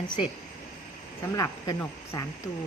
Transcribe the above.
เสร็จ สำหรับกระหนก3ตัว